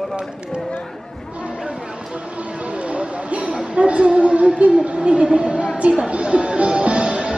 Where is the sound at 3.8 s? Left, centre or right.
Right.